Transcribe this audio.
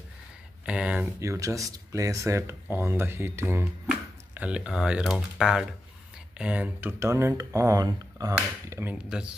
And you just place it on the heating pad, and to turn it on, I mean,